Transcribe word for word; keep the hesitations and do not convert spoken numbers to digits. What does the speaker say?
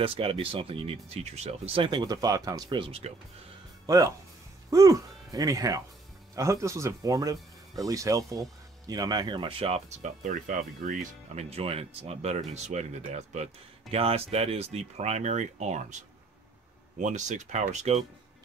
That's gotta be something you need to teach yourself. And the same thing with the five times prism scope. Well, whew, anyhow, I hope this was informative, or at least helpful. You know, I'm out here in my shop. It's about thirty-five degrees. I'm enjoying it. It's a lot better than sweating to death. But guys, that is the Primary Arms one to six power scope.